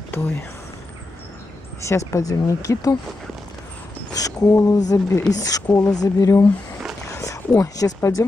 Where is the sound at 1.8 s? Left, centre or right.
Left.